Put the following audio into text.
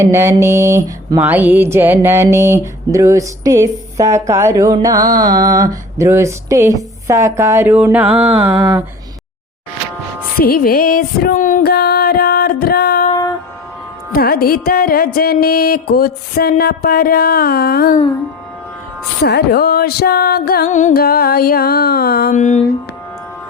జనని మయి జనని దృష్టిః సకరుణా దృష్టిః సకరుణా. శివే శృంగారార్ద్రా తదితరజనే కుత్సనపరా సరోషా గంగాయాం.